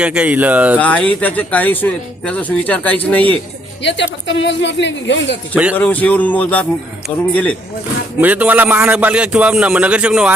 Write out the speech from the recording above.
काही काही त्याचे काही त्याचा सुविचार काहीच नाहीये. येते फक्त मोजमाप नाही घेऊन जाते. 100 वर्ष येऊन मोजमाप करून गेले. म्हणजे तुम्हाला महानगरपालिका किंवा नगरसेवक.